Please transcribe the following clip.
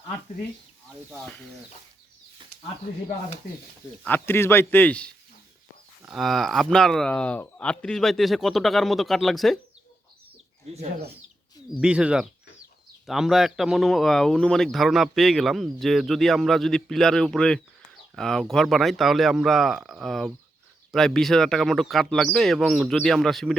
38, 38 এই পাক আছে 23। 38 বাই 23। আপনার 38 বাই 23-এ কত টাকার মতো কাঠ লাগছে? 20,000। 20,000। তা আমরা একটা অনুমানিক ধারণা পেয়ে গেলাম যে যদি আমরা পিলারের উপরে ঘর বানাই তাহলে আমরা প্রায় 20,000 টাকার মতো কাঠ লাগবে এবং যদি আমরা সিমেন্ট।